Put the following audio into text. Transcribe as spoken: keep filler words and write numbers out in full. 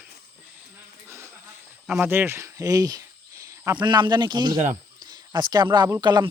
আমাদের এই আপনার নাম জানি কি? আবুল কালাম। আজকে আমরা আবুল কালাম।